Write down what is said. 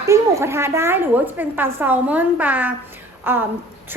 ปิ้งหมูกระทะได้หรือว่าจะเป็นปลาแซลมอนปลา